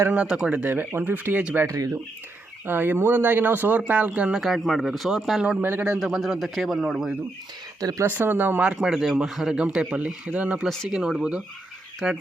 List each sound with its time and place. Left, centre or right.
0.1 s speech: centre
0.6 s speech: right
1.6 s speech: right
2.6 s speech: right
4.3 s speech: centre
5.5 s speech: right
6.0 s speech: centre
7.8 s speech: right
8.0 s speech: right
8.9 s speech: centre
10.8 s speech: centre